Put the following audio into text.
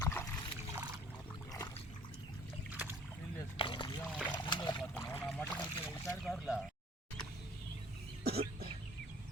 నీళ్ళు వేసుకో, ఏమో అయిపోతున్నావు. నా మట్ట ఈసారి కారులా.